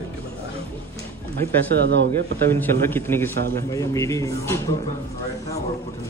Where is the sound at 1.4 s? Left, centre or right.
Right.